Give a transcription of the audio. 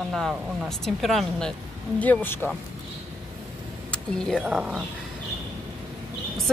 Она у нас темпераментная девушка. И с